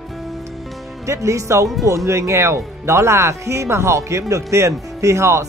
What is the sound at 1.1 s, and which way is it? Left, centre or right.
Speech, right.